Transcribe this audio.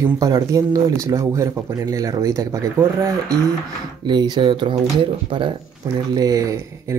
Un palo ardiendo, le hice los agujeros para ponerle la ruedita para que corra y le hice otros agujeros para ponerle el